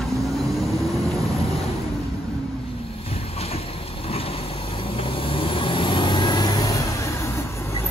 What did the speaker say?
(no speech)